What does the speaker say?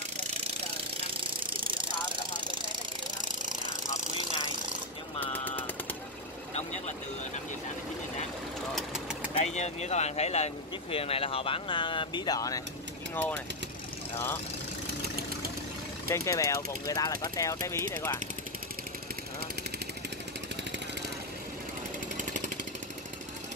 Họp nguyên ngày, nhưng mà đông nhất là từ 5 giờ sáng đến 9 giờ sáng. Đây như các bạn thấy là chiếc thuyền này là họ bán bí đỏ này, bí ngô này. Đó. Trên cây bèo của người ta là có treo trái bí đây các bạn. Đó.